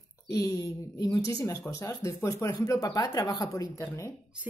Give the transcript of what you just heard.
Y muchísimas cosas. Después, por ejemplo, papá trabaja por internet.